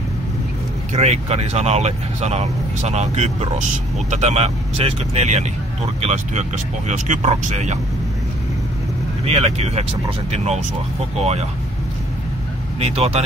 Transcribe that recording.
Kreikka niin sanaan Kypros. Mutta tämä 74 niin turkkilaiset hyökkäsi Pohjois-Kyprokseen ja vieläkin 9% nousua koko ajan. Niin.